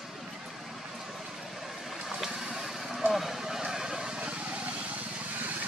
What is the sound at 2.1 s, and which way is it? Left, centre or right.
Vehicle, centre.